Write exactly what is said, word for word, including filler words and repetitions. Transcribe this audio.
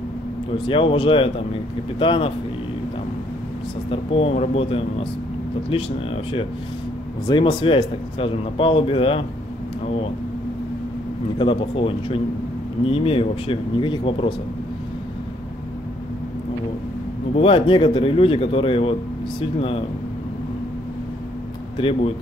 То есть я уважаю там и капитанов, и там со старпомом работаем, у нас отличная вообще взаимосвязь, так скажем, на палубе, да, вот. Никогда плохого ничего не имею вообще, никаких вопросов. Вот. Но бывают некоторые люди, которые вот действительно требуют.